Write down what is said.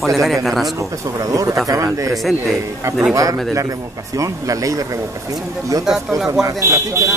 Olegaria Carrasco, López Obrador, diputada federal, presente en el informe del la revocación, la ley de revocación y otras cosas más.